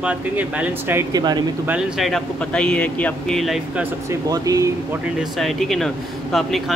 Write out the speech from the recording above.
बात करेंगे balance diet के बारे में। तो बैलेंस डाइट आपको पता ही है कि आपकी लाइफ का सबसे बहुत ही इंपॉर्टेंट हिस्सा है, ठीक है ना। तो आपने खाना।